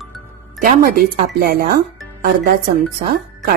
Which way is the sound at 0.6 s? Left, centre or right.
Right.